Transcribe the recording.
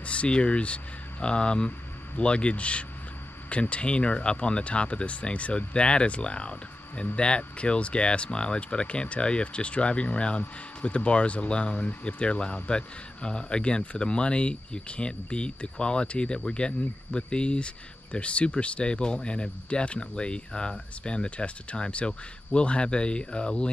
Sears luggage container up on the top of this thing. So that is loud, and that kills gas mileage. But I can't tell you if just driving around with the bars alone, if they're loud. But again, for the money, you can't beat the quality that we're getting with these. They're super stable and have definitely spanned the test of time. So we'll have a link.